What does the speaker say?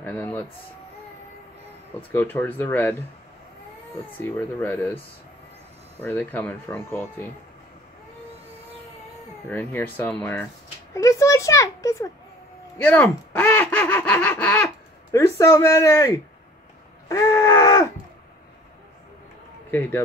And then let's go towards the red. Let's see where the red is. Where are they coming from, Coltie? They're in here somewhere. I just one shot. This one. Get them! There's so many! Ah! Okay,